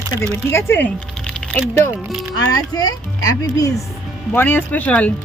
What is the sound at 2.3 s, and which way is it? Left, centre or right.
Speech, left.